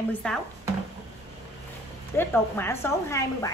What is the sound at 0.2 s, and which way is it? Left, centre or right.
Speech, centre.